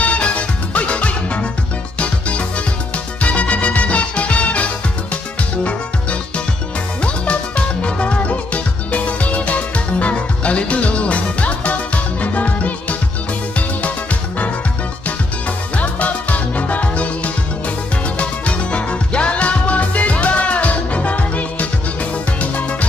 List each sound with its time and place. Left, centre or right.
0.0 s music: left
15.7 s music: left